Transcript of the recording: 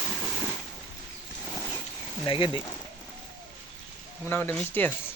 দেখে দি, মোটামুটি মিষ্টি আছে।